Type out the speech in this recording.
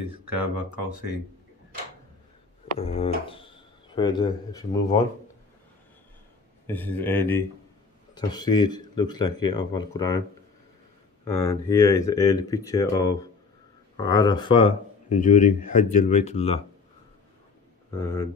Is Kaaba Qausain. And further, if you move on, this is early tafsir, looks like it, of Al-Quran. And here is the early picture of Arafah during Hajj al-Baytullah. And